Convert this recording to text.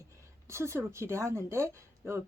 스스로 기대하는데.